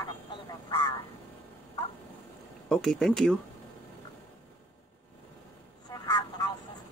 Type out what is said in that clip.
Have a favorite flower. Okay, thank you. Sure, how can I assist?